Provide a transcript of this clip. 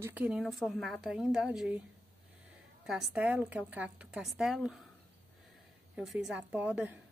Adquirindo o formato ainda, ó, de castelo, que é o cacto castelo. Eu fiz a poda.